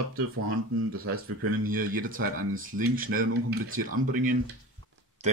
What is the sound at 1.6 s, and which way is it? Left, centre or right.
Speech, right.